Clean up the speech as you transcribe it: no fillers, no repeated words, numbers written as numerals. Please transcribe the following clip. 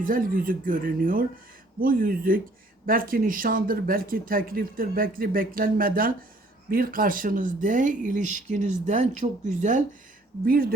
Güzel yüzük görünüyor. Bu yüzük belki nişandır, belki tekliftir, belki beklenmeden bir karşınızda ilişkinizden çok güzel bir.